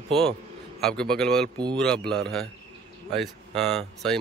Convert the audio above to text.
हो आपके बगल बगल पूरा ब्लर है। हाँ सही।